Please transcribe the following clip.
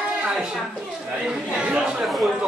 IJsje. Heel slecht voor je.